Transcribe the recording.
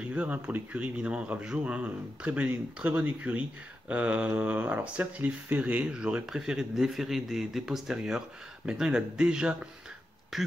River, hein, pour l'écurie évidemment Ravejoux, hein, très bonne écurie. Alors certes, il est ferré, j'aurais préféré déferrer des postérieurs. Maintenant, il a déjà pu